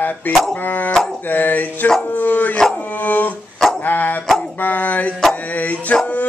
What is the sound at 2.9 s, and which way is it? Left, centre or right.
Dog, left.